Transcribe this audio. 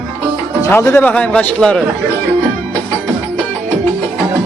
Çaldı de bakayım kaşıkları.